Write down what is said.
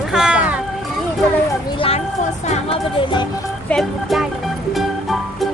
ค่ะ นี่จะเป็นแบบนี้ร้านโคซาเข้าไปดูใน Facebook ได้เลย